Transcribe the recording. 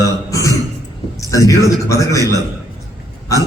ಅದು ಹೇಳೋದಕ್ಕೆ ಪದಗಳೇ ಇಲ್ಲ ಅದು.